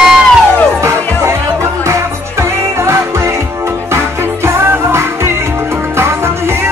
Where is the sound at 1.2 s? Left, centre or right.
Right.